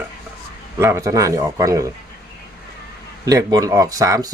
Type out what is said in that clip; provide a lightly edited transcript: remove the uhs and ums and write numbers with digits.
ลาวพัฒนานี่ออกก่อนกัน เลขบนออก